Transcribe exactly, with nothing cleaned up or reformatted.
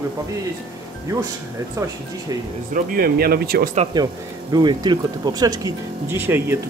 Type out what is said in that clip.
Powiedzieć, już coś dzisiaj zrobiłem, mianowicie ostatnio były tylko te poprzeczki, dzisiaj je